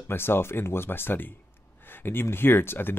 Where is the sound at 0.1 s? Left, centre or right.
Left.